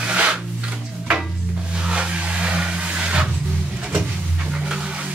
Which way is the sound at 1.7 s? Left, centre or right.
Centre.